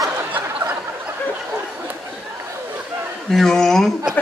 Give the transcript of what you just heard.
Jao.